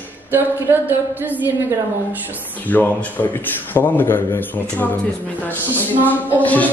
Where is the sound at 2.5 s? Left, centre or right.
Left.